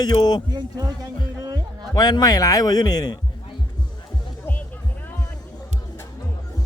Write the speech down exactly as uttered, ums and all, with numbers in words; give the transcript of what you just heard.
อยู่ ว่ามันไม่หลายบ่อยู่นี่นี่